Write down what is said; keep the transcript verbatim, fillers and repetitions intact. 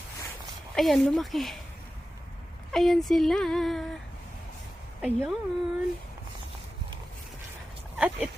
Ayan, lumaki. Ayan sila. Ayan. At ito.